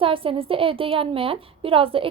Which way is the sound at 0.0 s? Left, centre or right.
Centre.